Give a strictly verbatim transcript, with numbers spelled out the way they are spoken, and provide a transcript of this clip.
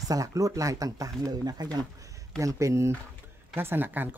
สลักลวดลายต่างๆเลยนะคะยังยังเป็น ลักษณะการ